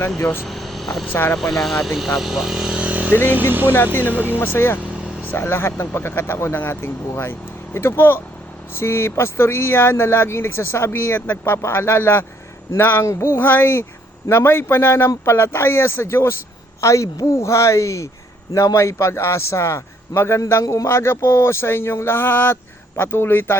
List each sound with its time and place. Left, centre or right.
0.2 s a man's voice: left
0.4 s vehicle: centre
1.0 s a man's voice: left
1.4 s speech: centre; by 3.1 s right
3.1 s a man's voice: left
3.3 s speech: right
4.2 s a man's voice: left
16.8 s a woman's voice: left